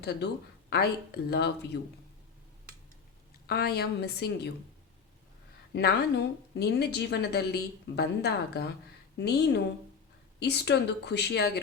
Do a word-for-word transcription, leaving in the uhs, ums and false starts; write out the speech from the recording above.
I love you. I am missing you. ನಾನು ನಿನ್ನ ಜೀವನದಲ್ಲಿ ಬಂದಾಗ ನೀನು ಇಷ್ಟೊಂದು ಖುಷಿಯಾಗಿರೋ.